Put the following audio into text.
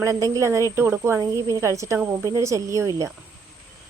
നമ്മളെന്തെങ്കിലും അന്നേരം ഇട്ട് കൊടുക്കുവാണെങ്കിൽ പിന്നെ കഴിച്ചിട്ടങ്ങ് പോകും, പിന്നെ ഒരു ശല്യവും ഇല്ല.